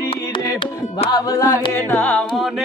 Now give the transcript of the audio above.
রে, ভাব লাগে না মনে।